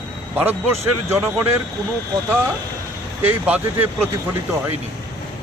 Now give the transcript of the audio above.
ভারতবর্ষের জনগণের কোনো কথা এই বাজেটে প্রতিফলিত হয়নি।